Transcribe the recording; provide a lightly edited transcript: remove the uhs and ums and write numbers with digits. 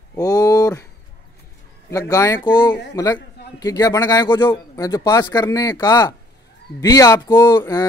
और मतलब गाय को मतलब कि क्या बन गाय को जो पास करने का भी आपको।